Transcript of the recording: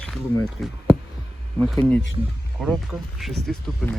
Кілометрів. Механічна коробка 6-ступенева.